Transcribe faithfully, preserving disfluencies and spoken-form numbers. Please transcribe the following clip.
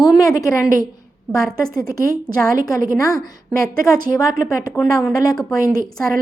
భూమి మీదకి రండి. భర్త స్థితికి జాలి కలిగినా మెత్తగా చీవాట్లు పెట్టకుండా ఉండలేకపోయింది సరళ.